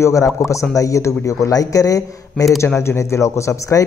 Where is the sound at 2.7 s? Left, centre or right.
Left.